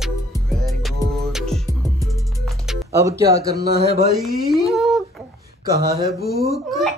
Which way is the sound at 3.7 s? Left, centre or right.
Left.